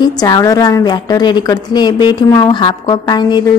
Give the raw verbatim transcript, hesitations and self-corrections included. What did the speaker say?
ଚାଉଳର ଆମେ batter ready କରିଥିଲେ। ଏବେ ଏଇଠି ମୁଁ ଆଉ ହାଫ୍ କପ୍ ପାଣି ଦେଇଦେଉଛି।